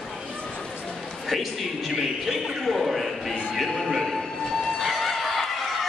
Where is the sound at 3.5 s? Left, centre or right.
Centre.